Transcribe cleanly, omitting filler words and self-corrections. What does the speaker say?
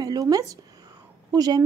المعلومات وجميع.